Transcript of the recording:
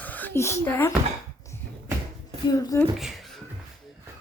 İşte. Gördük.